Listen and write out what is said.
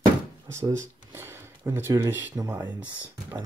Was soll's. Und natürlich Nummer 1.